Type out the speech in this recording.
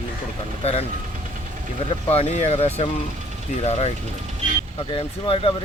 കൊടുക്കാനുണ്ട്, തരാനുണ്ട്. ഇവരുടെ പണി ഏകദേശം തീരാറായിട്ടുണ്ട്. ആ KMC-മായിട്ട് അവർ.